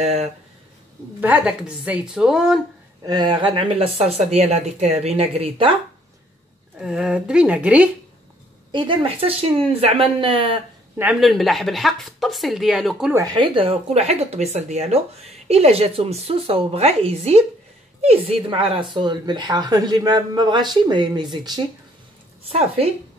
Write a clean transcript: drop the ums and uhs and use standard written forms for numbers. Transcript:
بهذاك بالزيتون. غنعمل الصلصه ديال هذيك فيناغريتا، فيناغري. إذا ما احتاجش زعما نعملوا الملح بالحق في الطبسيل ديالو، كل واحد الطبيصل ديالو. الا جاتو مسوسه وبغى يزيد مع راسو الملحة، اللي ما بغاش ما يزيدش صافي.